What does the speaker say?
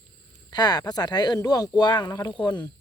ถ้าภาษาไทยเอิ้นด้วงกวางนะคะทุกคน